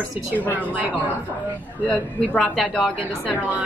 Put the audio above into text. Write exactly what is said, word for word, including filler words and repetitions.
To chew her own leg off. Uh, we brought that dog into Centerline.